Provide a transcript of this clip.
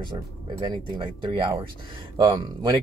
or if anything, like 3 hours. When it